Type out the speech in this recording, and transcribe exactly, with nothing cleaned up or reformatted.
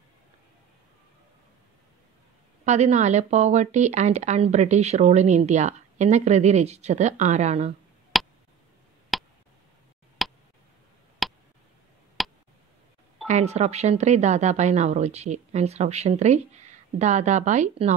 പതിനാല് Poverty and Un British Rule in India എന്ന കൃതി രചിച്ചത് ആരാണ്? Answer option three Dadabhai Naoroji. Answer option three Dadabhai.